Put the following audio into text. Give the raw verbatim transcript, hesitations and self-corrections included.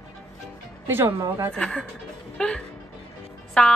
你仲唔係我家姐？三。